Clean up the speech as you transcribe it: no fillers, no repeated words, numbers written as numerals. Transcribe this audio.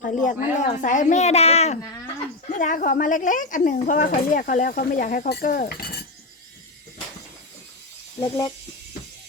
เขาเรียกมันแล้วใส่แม่ดา แม่ดาขอมาเล็กๆ อันหนึ่งเพราะว่าเขาเรียกเขาแล้วเขาไม่อยากให้เขาเก้อ เล็กๆ